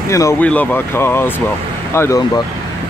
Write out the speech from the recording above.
You know, we love our cars. Well, I don't, but